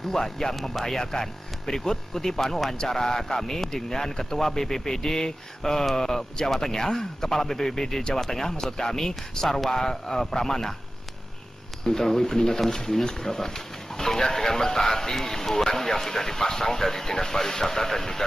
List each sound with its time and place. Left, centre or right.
0.1 s speech: centre
0.6 s speech: centre
0.9 s speech: centre
11.8 s speech: centre